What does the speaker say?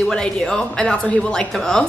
What I do, and that's what people like the most.